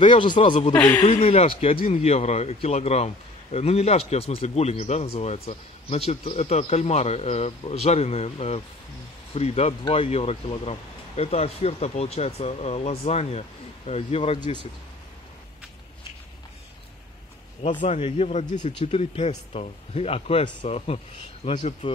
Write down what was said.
Да я уже сразу буду говорить. Куриные ляжки 1 евро килограмм. Ну не ляжки, а в смысле голени, да, называется. Значит, это кальмары жареные фри, да, 2 евро килограмм. Это оферта, получается, лазанья, евро 10. Лазанья, евро 10, 4 песто. А queso. Значит,